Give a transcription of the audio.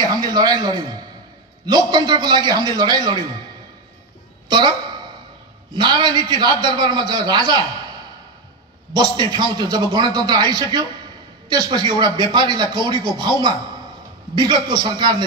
हामीले लडाइँ लड्यौँ, लोकतन्त्रको लागि हामीले लडाइँ लड्यौँ। तर नारायणहिटी राजदरबारमा जब राजा बस्ने ठाउँ थियो, जब गणतन्त्र आइसक्यो त्यसपछि एउटा व्यापारीलाई कौडीको भाउमा विगतको सरकारले।